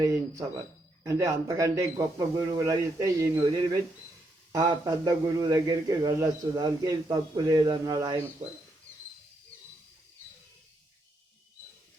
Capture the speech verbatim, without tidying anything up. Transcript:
ఆశ్రయించవలె. అంటే అంతకంటే గొప్ప గురువు లభిస్తే ఈయన వదిలిపెట్టి ఆ పెద్ద గురువు దగ్గరికి వెళ్ళొచ్చు, దానికి ఏం తప్పు లేదన్నాడు ఆయన కూడా.